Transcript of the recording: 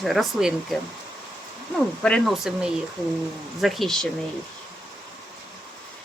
Рослинки. Ну, переносимо їх у захищений.